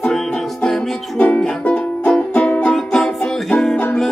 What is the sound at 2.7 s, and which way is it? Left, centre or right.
Music, centre.